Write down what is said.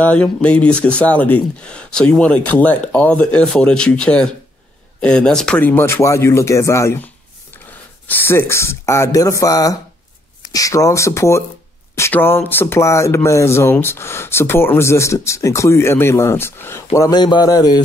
Volume, maybe it's consolidating. So you want to collect all the info that you can. And that's pretty much why you look at volume. 6, identify strong support, strong supply and demand zones, support and resistance, include MA lines. What I mean by that is,